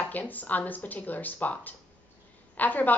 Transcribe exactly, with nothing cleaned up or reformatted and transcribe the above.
Seconds on this particular spot. After about